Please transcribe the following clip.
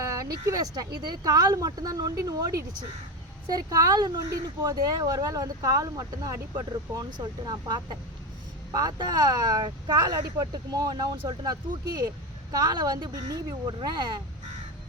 நிற்க வச்சிட்டேன். இது கால் மட்டும்தான் நொண்டின்னு ஓடிடுச்சு. சரி, கால் நொண்டின்னு போதே, ஒரு வேளை வந்து கால் மட்டும்தான் அடிபட்டிருக்கோன்னு சொல்லிட்டு நான் பார்த்தேன். பார்த்தா கால் அடிபட்டுக்குமோ என்னவோன்னு சொல்லிட்டு நான் தூக்கி காலை வந்து இப்படி நீவி விட்றேன்.